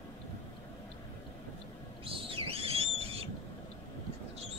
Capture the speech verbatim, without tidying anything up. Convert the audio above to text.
(no speech)